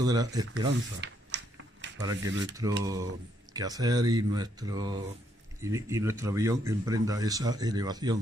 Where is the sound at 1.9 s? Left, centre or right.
Centre.